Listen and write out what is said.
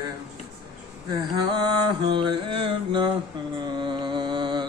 והלבנות.